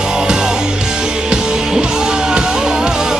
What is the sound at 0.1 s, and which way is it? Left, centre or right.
Music, centre.